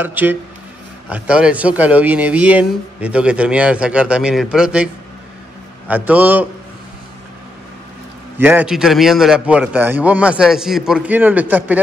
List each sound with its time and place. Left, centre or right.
0.0 s a man's voice: centre
5.9 s a man's voice: centre
8.4 s a man's voice: centre